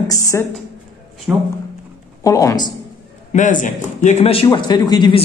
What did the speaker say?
7 شنو؟ و 11. مزيان، ياك ماشي واحد في هادو كي diviser.